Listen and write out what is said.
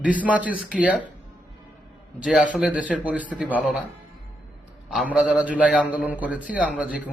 This much is clear যে আসলে দেশের পরিস্থিতি ভালো না। আমরা যারা জুলাই আন্দোলন করেছি, আমরা যে কোনো